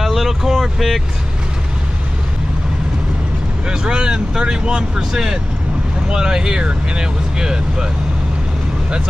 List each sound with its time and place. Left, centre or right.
0.0 s vehicle: centre
3.6 s speech: right